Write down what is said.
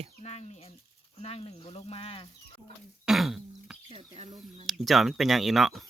นางนี่อันนางหนึ่งบ่ลงมา แล้วแต่อารมณ์มัน อีจ่อยมันเป็นหยังอีกเนาะ